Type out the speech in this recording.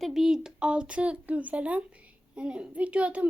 Bir 6 gün falan yani video.